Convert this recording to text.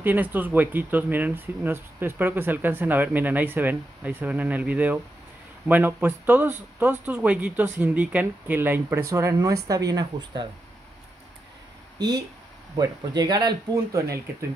Tiene estos huequitos, miren, espero que se alcancen a ver, miren, ahí se ven en el video. Bueno, pues todos estos huequitos indican que la impresora no está bien ajustada. Y bueno, pues llegar al punto en el que tu